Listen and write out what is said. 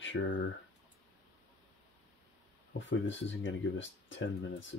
Sure. Hopefully this isn't going to give us 10 minutes.